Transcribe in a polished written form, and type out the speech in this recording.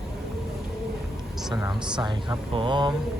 สนามไซครับผม